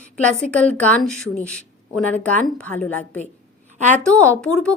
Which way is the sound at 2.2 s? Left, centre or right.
Centre.